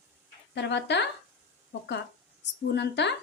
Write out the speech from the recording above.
తర్వాత ఒక స్పూన్ అంతా.